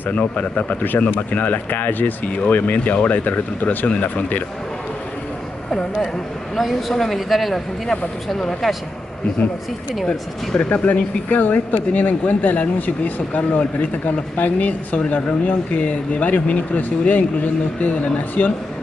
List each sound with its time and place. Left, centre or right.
0.1 s speech: left
6.9 s speech: centre
10.0 s speech: left
10.9 s speech: left